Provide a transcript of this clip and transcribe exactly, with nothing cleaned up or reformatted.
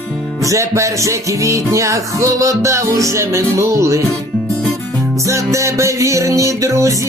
Вже перше квітня, холода уже минули. За тебе вірні друзі.